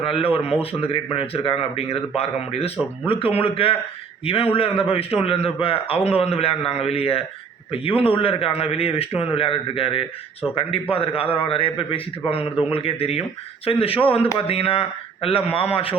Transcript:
நல்ல ஒரு மவுஸ் வந்து கிரியேட் பண்ணி வச்சுருக்காங்க அப்படிங்கிறது பார்க்க முடியுது. ஸோ முழுக்க முழுக்க இவன் உள்ளே இருந்தப்போ, விஷ்ணு உள்ளே இருந்தப்போ அவங்க வந்து விளையாடினாங்க வெளியே. இப்போ இவங்க உள்ளே இருக்காங்க, வெளியே விஷ்ணு வந்து விளையாண்டுட்டு இருக்காரு. ஸோ கண்டிப்பாக அதற்கு ஆதரவாக நிறைய பேர் பேசிகிட்டு இருப்பாங்கிறது உங்களுக்கே தெரியும். ஸோ இந்த ஷோ வந்து பார்த்தீங்கன்னா நல்ல மாமா ஷோ.